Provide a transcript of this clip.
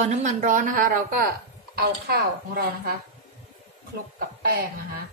พอน้ำมันร้อนนะคะ เราก็เอาข้าวของเรานะคะ คลุกกับแป้งนะคะ